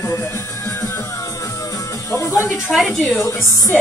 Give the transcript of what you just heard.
A little bit. What we're going to try to do is sit.